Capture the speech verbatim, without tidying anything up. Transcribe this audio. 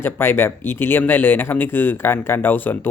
จะไปแบบ Ethereum ได้เลยนะครับ นี่คือการการเดาส่วนตัว